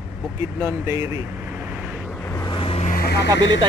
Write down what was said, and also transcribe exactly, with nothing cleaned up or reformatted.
Bukidnon Dairy. Makakabili tayo.